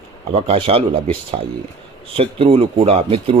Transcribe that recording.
అవకాశాలు లభిస్తాయి. శత్రువులు కూడా మిత్రులు.